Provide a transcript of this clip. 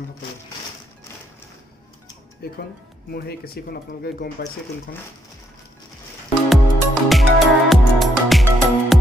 এইখন মোৰ সেই কেঁচিখন, আপোনালোকে গম পাইছে কোনখন।